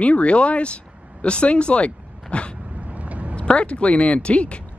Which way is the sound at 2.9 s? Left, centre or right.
Right.